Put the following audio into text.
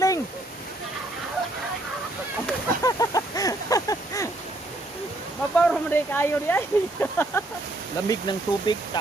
Mabaw man kayo di ay. Lamig ng tubig.